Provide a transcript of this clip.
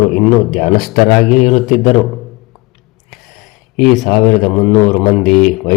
ಇನ್ನೂ ಧ್ಯಾನಸ್ಥರಾಗಿಯೇ ಇರುತ್ತಿದ್ದರು. ಈ 1300 ಮಂದಿ.